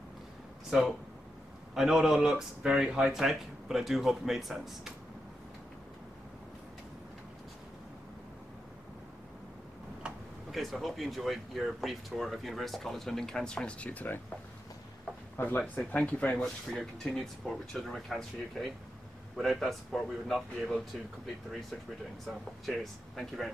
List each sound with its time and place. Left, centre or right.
0.7 s speech: centre
10.0 s tick-tock: centre
10.5 s speech: centre; by 14.2 s left
15.3 s speech: left
15.8 s speech: centre
16.7 s speech: centre
22.2 s speech: centre